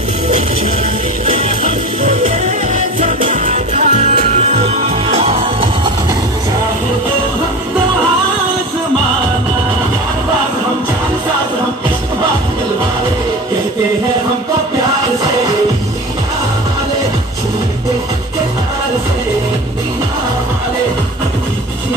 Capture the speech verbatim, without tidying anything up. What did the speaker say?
कहते हैं हमको प्यार से।